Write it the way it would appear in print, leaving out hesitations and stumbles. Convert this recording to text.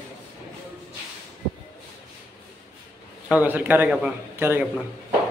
क्या होगा सर, क्या रहेगा अपना, क्या रहेगा अपना?